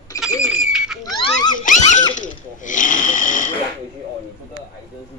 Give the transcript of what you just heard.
所以今天这一片我这边所回去，他们就回去哦，你这个癌症是。